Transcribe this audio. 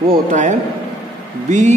वो होता है बी।